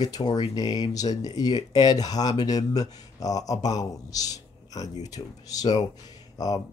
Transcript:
Names and ad hominem abounds on YouTube. So.